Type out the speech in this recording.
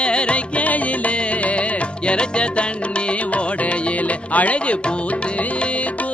இறைக்கையிலே இறைச்ச தண்ணி ஓடையிலே அழகு பூத்து.